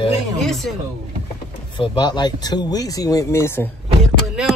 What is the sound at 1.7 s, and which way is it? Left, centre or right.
Speech, centre.